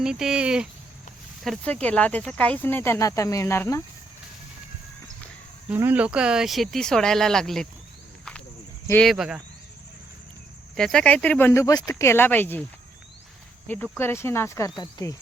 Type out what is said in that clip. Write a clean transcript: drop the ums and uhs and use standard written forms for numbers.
ते खर्च केला त्याचं काहीच नाही त्यांना आता मिळणार ना, म्हणून लोक शेती सोडायला लागलेत. हे बघा, त्याचा काहीतरी बंदोबस्त केला पाहिजे. हे डुक्कर असे नाश करतात ते.